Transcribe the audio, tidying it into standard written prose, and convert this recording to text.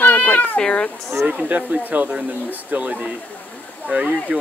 They look like ferrets. Yeah, you can definitely tell they're in the Mustelidae. You're doing